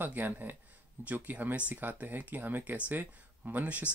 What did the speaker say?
ज्ञान है, जो कि हमें सिखाते हैं कि हमें कैसे मनुष्य।